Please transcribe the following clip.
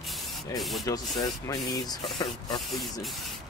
Hey, what Joseph says, my knees are freezing.